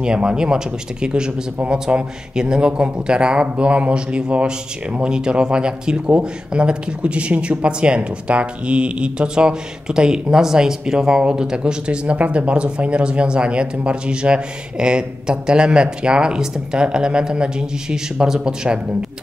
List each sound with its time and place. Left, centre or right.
0.0 s speech: centre